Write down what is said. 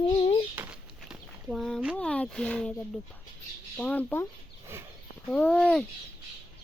પણ આ ધ્યાન પણ પણ ઓય.